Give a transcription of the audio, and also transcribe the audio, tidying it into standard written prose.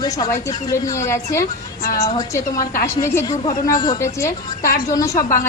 সবাইকে তুলে নিয়ে গেছে। হচ্ছে তোমার কাশ্মীরে যে দুর্ঘটনা ঘটেছে তার জন্য সব বাঙালি।